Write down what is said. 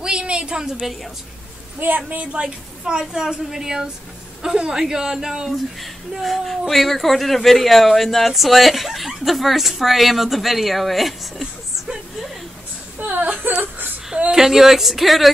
We made tons of videos. We have made like 5,000 videos. Oh my god, no. No. We recorded a video and that's what the first frame of the video is. Can you care to